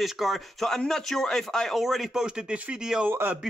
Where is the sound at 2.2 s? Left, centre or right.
Right.